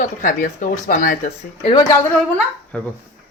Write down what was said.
কত খাবি? আজকে ওটস বানাইতেছি। এরপর জাল দিলে হইব না? হইব।